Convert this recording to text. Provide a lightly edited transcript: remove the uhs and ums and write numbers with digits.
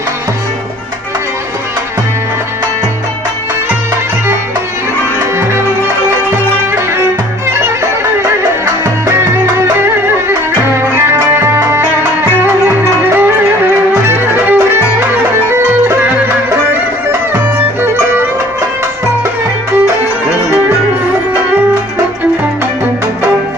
(no speech)